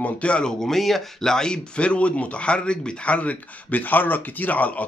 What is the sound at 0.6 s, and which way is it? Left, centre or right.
Speech, centre.